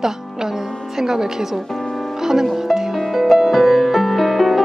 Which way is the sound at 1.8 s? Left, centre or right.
Centre.